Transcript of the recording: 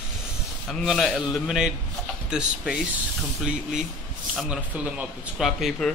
I'm gonna eliminate this space completely. I'm gonna fill them up with scrap paper.